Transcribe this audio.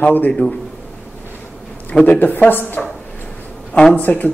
How they do. But that the first answer to